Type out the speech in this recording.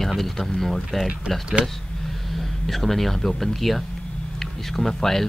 यहाँ पे लिखता हूँ नोटपैड++। इसको मैंने यहाँ पे ओपन किया। इसको मैं फ़ाइल।